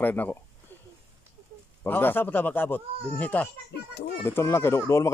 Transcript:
Ride na ko. Pagda. Asa pa ta makaabot? Dinhi ta. Dito na lang kay dool.